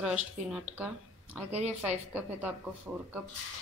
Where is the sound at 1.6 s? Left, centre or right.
Centre.